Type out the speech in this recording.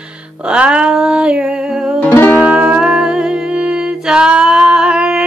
While your words are